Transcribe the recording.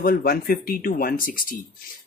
150 to 160.